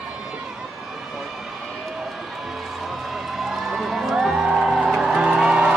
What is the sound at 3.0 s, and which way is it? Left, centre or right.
Music, centre.